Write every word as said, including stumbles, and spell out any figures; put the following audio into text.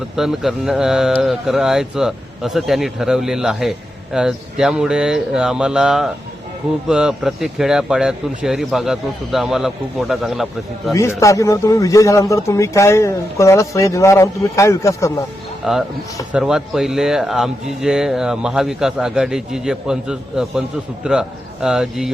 परिवर्तन करणं करायचं असं त्यांनी ठरवलेलं आहे. अ, त्यामुळे आम्हाला खूप अ, प्रत्येक खेड्यापाड्यातून, शहरी भागातून सुद्धा आम्हाला खूप मोठा चांगला प्रतिसाद मिळतो. वीस तारखेनंतर तुम्ही विजय झाल्यानंतर तुम्ही काय कोणाला श्रेय देणार आणि तुम्ही काय विकास करणार? अ, सर्वात पहिले आमची जे अ, महाविकास आघाडीची जे पंच पंचसूत्र अ, जी.